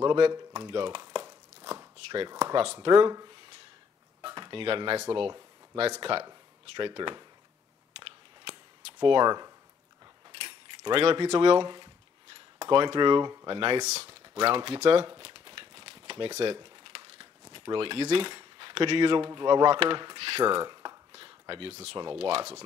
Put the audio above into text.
Little bit and go straight across and through, and you got a nice cut straight through. For the regular pizza wheel, going through a nice round pizza makes it really easy. Could you use a rocker? Sure. I've used this one a lot, so it's